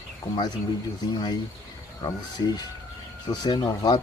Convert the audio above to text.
Com mais um videozinho aí pra vocês. Se você é novato.